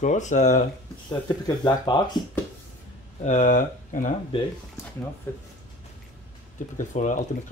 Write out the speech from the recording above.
Course, it's a typical black box, big, fit typical for Ultimate.